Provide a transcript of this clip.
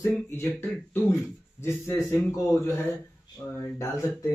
SIM ejector tool, जिससे SIM को जो है डाल सकते हैं।